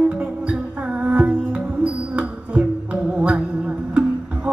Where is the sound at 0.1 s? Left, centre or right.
Centre.